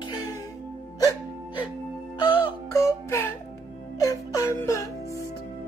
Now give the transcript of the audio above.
Okay. I'll go back if I must.